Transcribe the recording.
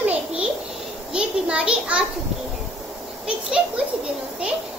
में भी ये बीमारी आ चुकी है। पिछले कुछ दिनों से।